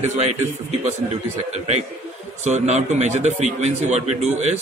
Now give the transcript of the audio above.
Is why it is 50% duty cycle, right? So now to measure the frequency, what we do is